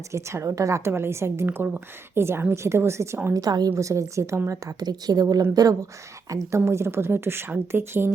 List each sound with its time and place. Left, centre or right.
0.1 s a woman's voice: right
3.3 s a woman's voice: right
3.7 s a woman's voice: right
4.4 s a woman's voice: right